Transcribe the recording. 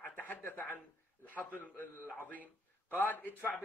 تحدث عن الحظ العظيم قال: ادفع.